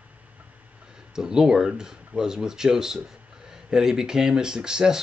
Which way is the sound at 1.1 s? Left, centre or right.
Centre.